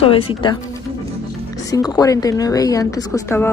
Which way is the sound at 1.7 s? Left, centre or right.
Centre.